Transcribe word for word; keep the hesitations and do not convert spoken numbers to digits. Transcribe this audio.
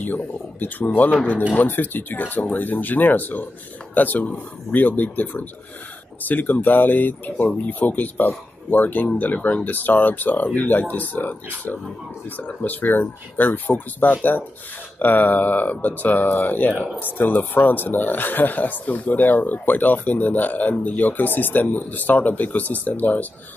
You between one hundred and one fifty to get some great engineers. So that's a real big difference. Silicon Valley, people are really focused about working, delivering the startups. So I really like this, uh, this, um, this atmosphere and very focused about that. Uh, but, uh, yeah, still love France, and uh, I still go there quite often. And, uh, and the ecosystem, the startup ecosystem there is